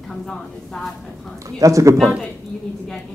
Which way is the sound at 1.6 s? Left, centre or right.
Right.